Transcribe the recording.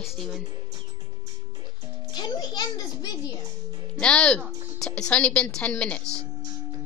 Steven. Can we end this video? No! It's only been 10 minutes.